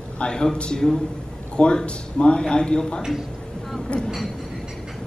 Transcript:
I hope to court my ideal partner.